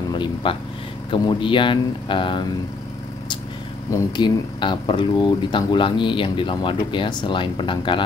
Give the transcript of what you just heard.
Melimpah. Kemudian mungkin perlu ditanggulangi yang di dalam waduk ya, selain pendangkalan.